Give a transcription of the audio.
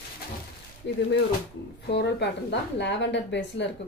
இதுவுமே ஒரு floral pattern தான், லாவெண்டர் பேஸில்.